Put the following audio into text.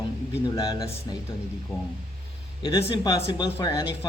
Binulalas na ito ni Digong. It is impossible for any